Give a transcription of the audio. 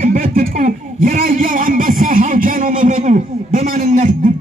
በት ትጥቁ የራያው አንበሳ ሀውጃኖ መብረቁ በማንነት።